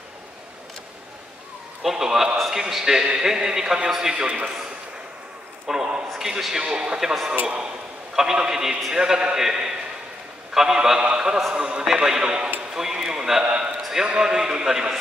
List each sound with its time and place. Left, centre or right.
1.8 s a man's voice: centre
2.3 s a sound: centre
2.8 s a man's voice: centre
5.7 s a man's voice: right
13.4 s a man's voice: right